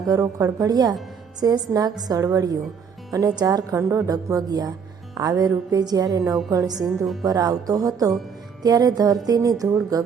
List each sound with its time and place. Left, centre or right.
0.1 s speech: right
3.8 s speech: right
6.7 s a woman's voice: centre
7.3 s speech: right